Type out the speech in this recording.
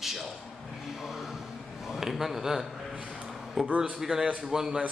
Show. Amen to that. Well, Brutus, we're going to ask you one last